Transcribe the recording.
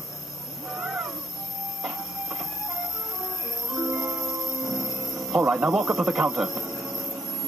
All right, now walk up to the counter.